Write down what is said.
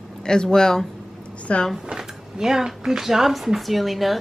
as well. So yeah, good job, Sincerely Nuts.